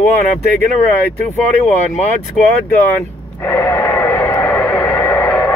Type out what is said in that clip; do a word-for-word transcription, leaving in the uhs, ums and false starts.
One, I'm taking a ride. two forty-one, Mod Squad gone.